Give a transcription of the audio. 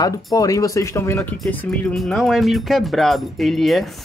Porém, vocês estão vendo aqui que esse milho não é milho quebrado, ele é